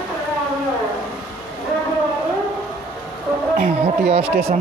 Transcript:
Hatia station.